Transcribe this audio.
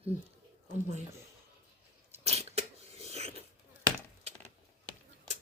หอมหอย